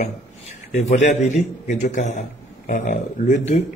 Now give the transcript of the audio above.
E volet ya pvili, ngedjoka le 2.